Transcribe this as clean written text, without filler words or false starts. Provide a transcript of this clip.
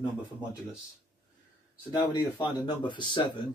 Number for modulus. So now we need to find a number for 7.